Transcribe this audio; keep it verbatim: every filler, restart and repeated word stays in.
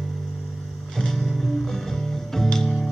(no speech)